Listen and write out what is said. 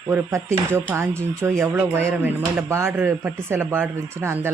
ஒரு 10 இன்ச்சோ 5 இன்ச்சோ எவ்வளோ உயரம் வேணுமோ, இல்லை பார்ட்ரு பட்டு சேலை பார்ட்ரு இருந்துச்சுன்னா அந்த.